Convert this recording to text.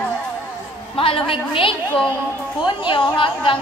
Mahalumigmig kung Hunyo hanggang